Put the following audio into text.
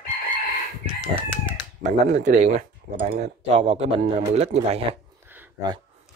Rồi, bạn đánh lên cho đều ha, và bạn cho vào cái bình 10 lít như vậy ha. Rồi.